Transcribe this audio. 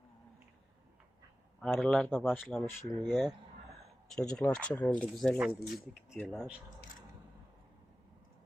Arılar da başlamış yemeye. Çocuklar çok oldu, güzel oldu, yedik diyorlar.